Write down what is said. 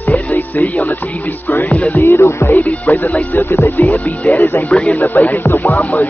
That they see on the TV screen. The little babies raising they stuff 'cause they deadbeat daddies ain't bringing the bacon, so I'ma